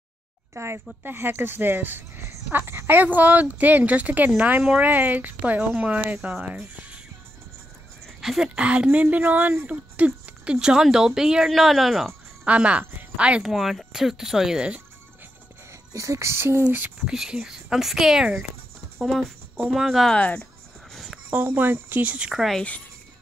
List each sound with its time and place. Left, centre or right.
0.6 s speech: right
1.0 s speech: right
8.2 s speech: centre
8.5 s speech: centre
12.4 s speech: centre
15.9 s speech: right
16.6 s speech: right
17.0 s speech: centre
20.1 s speech: centre
20.9 s a sound: centre
21.3 s speech: right